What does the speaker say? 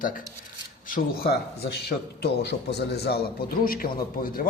Так, шелуха за счёт того, що позалізала под ручки, воно повідривало.